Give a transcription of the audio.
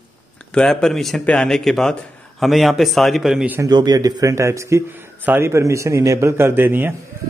तो app permission पे आने के बाद हमें यहाँ पे सारी परमिशन जो भी है डिफरेंट टाइप्स की सारी परमिशन इनेबल कर देनी है।